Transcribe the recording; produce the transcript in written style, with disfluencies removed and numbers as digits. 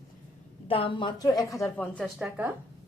দাম মাত্র 1050 টাকা।